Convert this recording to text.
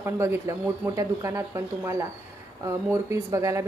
आपण बघितलं, मोठमोठ्या दुकानात पण तुम्हाला मोरपीस बघायला.